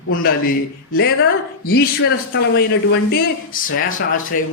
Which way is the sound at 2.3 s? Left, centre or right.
Left.